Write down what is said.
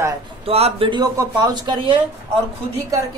है। तो आप वीडियो को पॉज करिए और खुद ही करके।